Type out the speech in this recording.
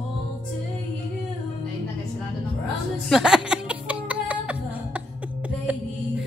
Ay, nagasirado ng Promise you forever, baby.